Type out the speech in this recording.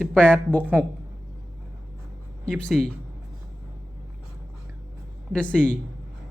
18บวก6 24ได้4